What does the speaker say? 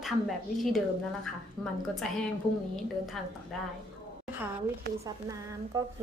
ทำแบบวิธีเดิมนั่นแหละค่ะ มันก็จะแห้งพรุ่งนี้เดินทางต่อได้ ค่ะวิธีซับน้ำก็คือ